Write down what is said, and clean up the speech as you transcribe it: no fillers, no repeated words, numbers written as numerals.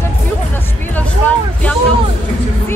In Führung, das Spiel ist spannend. Wir haben noch